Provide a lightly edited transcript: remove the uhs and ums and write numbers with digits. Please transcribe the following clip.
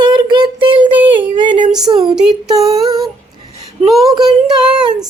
சொர்க்கத்தில் தேவனும் சோதித்தான். மோகன்தான்.